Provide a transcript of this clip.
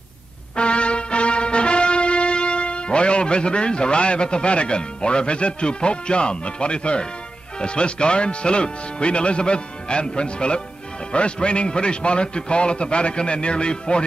Royal visitors arrive at the Vatican for a visit to Pope John the 23rd. The Swiss Guard salutes Queen Elizabeth and Prince Philip, the first reigning British monarch to call at the Vatican in nearly 40